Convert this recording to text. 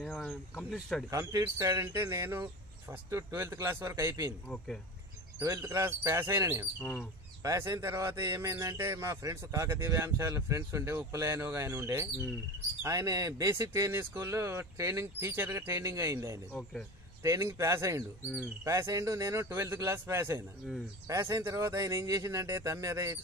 Complete study. Complete study అంటే నేను first 12th class వరకు అయిపోయింది. 12th class pass అయినా నేను. పాస్ అయిన తర్వాత ఏమైందంటే మా ఫ్రెండ్స్ కాకతీయ వ్యాయామశాల ఫ్రెండ్స్ ఉండే, ఉప్పలయ్య ఒక ఆయన ఉండే. ఆయన బేసిక్ ట్రైనింగ్ స్కూల్లో ట్రైనింగ్ టీచర్గా ట్రైనింగ్ అయింది ఆయన. ట్రైనింగ్ పాస్ అయ్యిండు. పాస్ అయ్యిండు, నేను 12th class pass అయినా. పాస్ అయిన తర్వాత ఆయన ఏం చేసిందంటే, తమ్మి అరే.